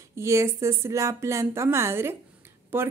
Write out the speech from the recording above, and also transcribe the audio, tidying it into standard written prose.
Y esta es la planta madre.